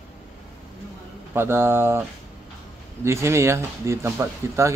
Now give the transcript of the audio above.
Pada di sini ya, di tempat kita.